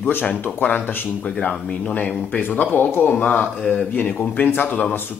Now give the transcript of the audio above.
245 grammi. Non è un peso da poco, ma viene compensato da una struttura